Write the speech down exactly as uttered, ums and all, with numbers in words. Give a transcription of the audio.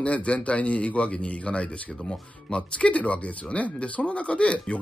ね、全体に行くわけにいかないですけども、まあ、つけてるわけですよね。で、その中で、